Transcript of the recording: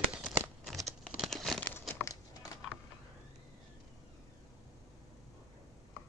Yes.